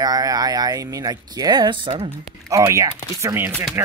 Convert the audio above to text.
I mean, I guess. I don't know. Oh, yeah. It's me.